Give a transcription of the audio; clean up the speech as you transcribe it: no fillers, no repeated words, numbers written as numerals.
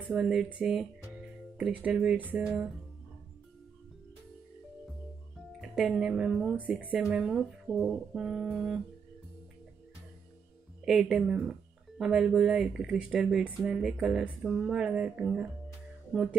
வந்துடுச்சு. Crystal beads 10 mm, 6 mm, 4, 8 mm அவைலபிளாக இருக்குது. கிறிஸ்டல் பீட்ஸ்னாலே கலர்ஸ் ரொம்ப அழகாக இருக்குங்க. முத்தி.